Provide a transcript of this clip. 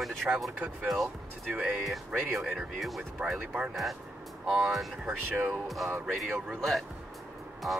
Going to travel to Cookeville to do a radio interview with Briley Barnett on her show, Radio Roulette.